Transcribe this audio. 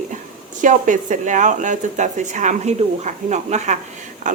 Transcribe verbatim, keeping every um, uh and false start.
เคี่ยวเป็ดเสร็จแล้วเราจะจัดใส่ชามให้ดูค่ะพี่น้องนะคะ